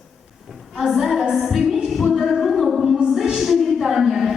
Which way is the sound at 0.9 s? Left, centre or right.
Centre.